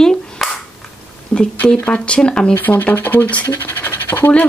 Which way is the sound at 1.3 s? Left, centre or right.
Left.